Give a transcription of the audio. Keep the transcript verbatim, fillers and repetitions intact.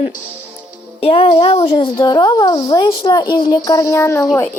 Я, я вже здорова, вийшла із лікарняного.